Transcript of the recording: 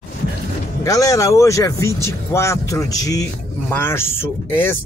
Galera, hoje é 24 de março.